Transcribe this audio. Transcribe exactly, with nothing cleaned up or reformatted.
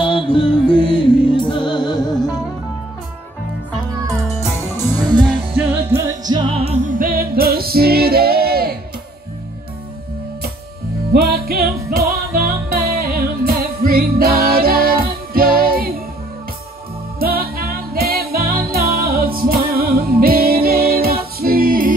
The river. Left a good job in the city, working for the man every night and day. But I never lost one minute of sleep.